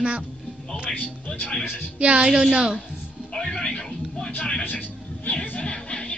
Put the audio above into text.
Out. Oh wait, what time is it? Yeah, I don't know. Oi, Mangle, what time is it?